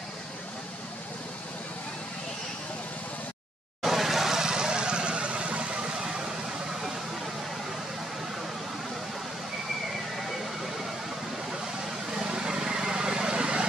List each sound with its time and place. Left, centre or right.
3.8 s vehicle: centre; by 5.9 s right
6.0 s vehicle: centre
12.1 s vehicle: centre